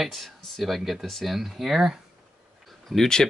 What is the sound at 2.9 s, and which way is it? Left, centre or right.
Speech, centre.